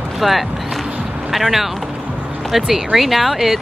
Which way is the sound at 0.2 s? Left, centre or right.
Centre.